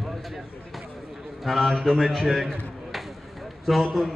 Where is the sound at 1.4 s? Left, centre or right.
Centre.